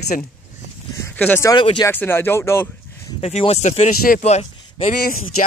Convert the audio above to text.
Because I started with Jaxon, I don't know if he wants to finish it, but maybe if